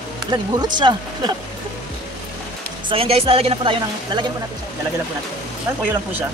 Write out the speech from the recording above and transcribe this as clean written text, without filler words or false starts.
Wala, niburot siya. So ayan guys, lalagyan na po tayo ng, lalagyan po natin siya. Lalagyan lang po natin. Parang toyo lang po siya.